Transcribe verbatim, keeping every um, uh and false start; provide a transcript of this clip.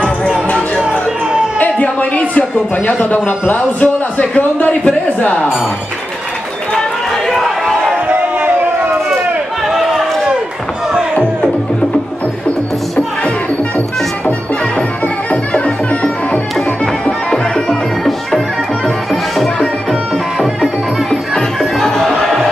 E diamo inizio, accompagnata da un applauso, la seconda ripresa.